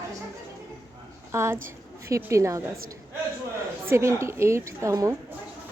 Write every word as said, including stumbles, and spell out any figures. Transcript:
আজ fifteen August, seventy এইটতম।